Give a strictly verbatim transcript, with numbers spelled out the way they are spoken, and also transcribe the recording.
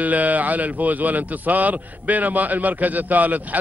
على الفوز والانتصار، بينما المركز الثالث.